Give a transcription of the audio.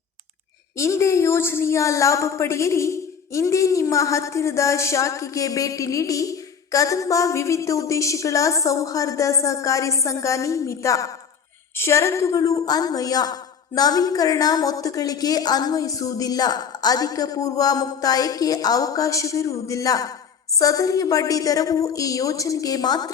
ಇಂದೇ ಯೋಜನೆಯ ಲಾಭ ಪಡೆಯಿರಿ. ಇಂದೇ ನಿಮ್ಮ ಹತ್ತಿರದ ಶಾಖೆಗೆ ಭೇಟಿ ನೀಡಿ. ಕದಂಬ ವಿವಿಧ ಉದ್ದೇಶಗಳ ಸೌಹಾರ್ದ ಸಹಕಾರಿ ಸಂಘ ನಿಯಮಿತ. ಷರತ್ತುಗಳು ಅನ್ವಯ. ನವೀಕರಣ ಮೊತ್ತಗಳಿಗೆ ಅನ್ವಯಿಸುವುದಿಲ್ಲ. ಅಧಿಕ ಪೂರ್ವ ಮುಕ್ತಾಯಕ್ಕೆ ಅವಕಾಶವಿರುವುದಿಲ್ಲ. ಸದರಿಯ ಬಡ್ಡಿ ದರವು ಈ ಯೋಜನೆಗೆ ಮಾತ್ರ.